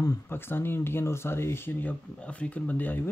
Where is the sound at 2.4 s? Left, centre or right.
Left.